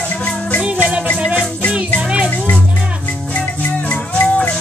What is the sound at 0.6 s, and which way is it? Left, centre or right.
Music, right.